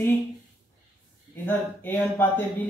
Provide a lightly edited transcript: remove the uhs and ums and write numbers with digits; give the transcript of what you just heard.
इधर ए अनुपात बी।